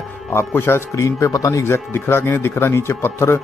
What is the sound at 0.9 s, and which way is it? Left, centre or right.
Speech, left.